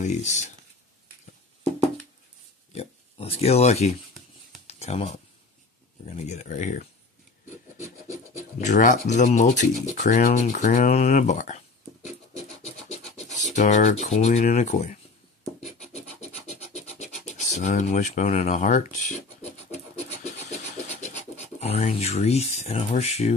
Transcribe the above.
These. Yep. Let's get lucky. Come on. We're going to get it right here. Drop the multi. Crown, crown, and a bar. Star, coin, and a coin. Sun, wishbone, and a heart. Orange wreath and a horseshoe.